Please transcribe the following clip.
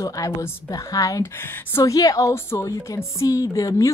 So I was behind. So here also you can see the music.